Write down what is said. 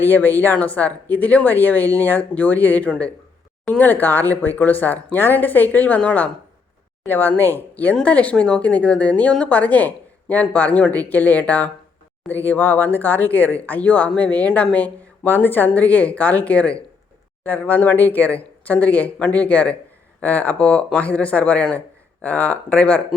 വലിയ വെയിലാണോ സാർ? ഇതിലും വലിയ വെയിലിന് ഞാൻ ജോലി ചെയ്തിട്ടുണ്ട്. നിങ്ങൾ കാറിൽ പോയിക്കോളൂ സാർ, ഞാൻ എന്റെ സൈക്കിളിൽ വന്നോളാം. ഇല്ല വന്നേ. എന്താ ലക്ഷ്മി നോക്കി നിൽക്കുന്നത്? നീ ഒന്ന് പറഞ്ഞേ. ഞാൻ പറഞ്ഞുകൊണ്ടിരിക്കല്ലേ ഏട്ടാ. ചന്ദ്രികെ വാ, വന്ന് കാറിൽ കയറ്. അയ്യോ അമ്മേ വേണ്ട അമ്മേ, വന്ന് ചന്ദ്രികെ കാറിൽ കയറ്, വന്ന് വണ്ടിയിൽ കയറ്, ചന്ദ്രികെ വണ്ടിയിൽ കയറ്. അപ്പോൾ മഹേന്ദ്ര സാർ പറയാണ്, ഡ്രൈവർ.